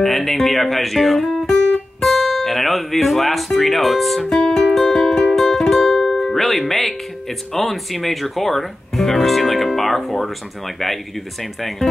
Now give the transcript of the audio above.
Ending the arpeggio. And I know that these last three notes really make its own C major chord. If you've ever seen like a bar chord or something like that, you could do the same thing.